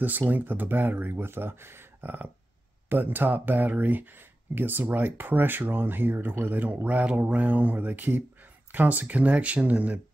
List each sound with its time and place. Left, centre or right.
0.0 s speech: right
6.5 s speech: right